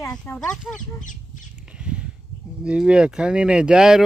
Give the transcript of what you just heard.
દિવ્ય ખણીને જાય.